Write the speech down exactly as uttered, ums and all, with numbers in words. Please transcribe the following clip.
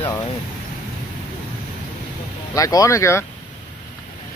Rồi. Lại có nữa kìa.